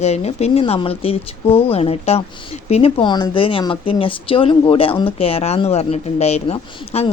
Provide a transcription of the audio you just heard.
കഴിഞ്ഞു. പിന്നെ നമ്മൾ തിരിച്ച് പോവുകയാണ് കേട്ടോ. പിന്നെ പോണത് നമുക്ക് നെസ്റ്റോലും കൂടെ ഒന്ന് കയറാമെന്ന് പറഞ്ഞിട്ടുണ്ടായിരുന്നു. അങ്ങനെ.